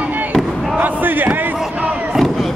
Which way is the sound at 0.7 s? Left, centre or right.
Right.